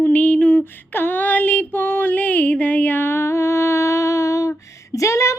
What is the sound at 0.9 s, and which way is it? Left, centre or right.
Music, left.